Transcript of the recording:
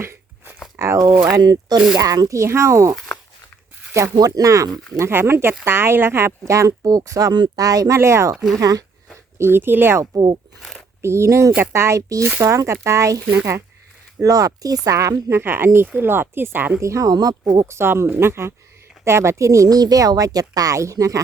เอาอันต้นยางที่เฮา จะหดน้ำนะคะ มันจะตายแล้วค่ะยางปลูกซ่อมตายมาแล้วนะคะ ปีที่แล้วปลูก ปีหนึ่งก็ตาย ปีสองก็ตายนะคะ รอบที่สามนะคะ อันนี้คือรอบที่สามที่เฮาเอามาปลูกซ่อมนะคะ แต่บัดที่นี่มีแววว่าจะตายนะคะ